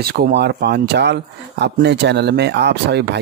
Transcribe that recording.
कुमार पांचाल अपने चैनल में आप सभी भाई।